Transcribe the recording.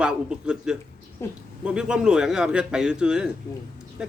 ว่าอุปกฤตเด้อ บ่มีความรู้หยังครับเฮ็ดไปซื่อๆเด้ แต่